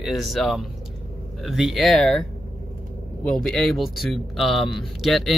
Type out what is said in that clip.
Is the air will be able to get